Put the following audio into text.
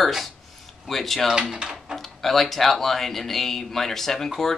Verse, which I like to outline in A minor 7 chord.